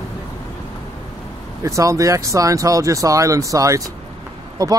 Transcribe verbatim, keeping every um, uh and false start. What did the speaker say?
It's on the ex-Scientologist Island site. Oh, by